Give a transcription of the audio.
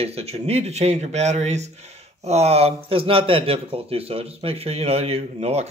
That you need to change your batteries. It's not that difficult to do so. Just make sure you know what